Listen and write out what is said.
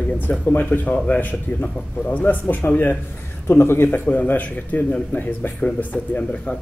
Intelligencia, akkor majd, hogyha verset írnak, akkor az lesz. Most már ugye tudnak a gépek olyan verseket írni, amit nehéz megkülönböztetni emberek által.